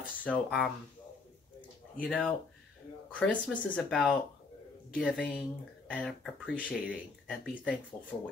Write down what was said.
So, you know, Christmas is about giving and appreciating and be thankful for what